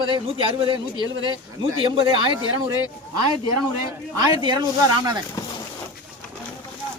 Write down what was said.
160, 170, 180, 1200, 1200, 1200 ரூபா ராமநாதன்.